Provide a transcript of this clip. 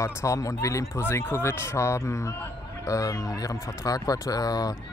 Tom und Willim Posinkovic haben ihren Vertrag bei der